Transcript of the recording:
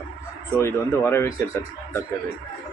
So இது வந்து வரவேற்கத்தக்கது.